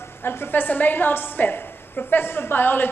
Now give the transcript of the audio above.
And Professor Maynard Smith, Professor of Biology.